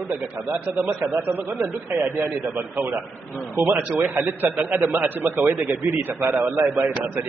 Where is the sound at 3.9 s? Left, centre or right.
Right.